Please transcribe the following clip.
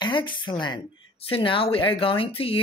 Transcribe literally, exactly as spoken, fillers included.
Excellent. So now we are going to use